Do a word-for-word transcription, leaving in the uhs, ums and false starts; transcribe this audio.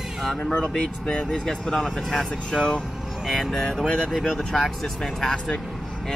Um, in Myrtle Beach, the, these guys put on a fantastic show, and uh, the way that they build the tracks is fantastic.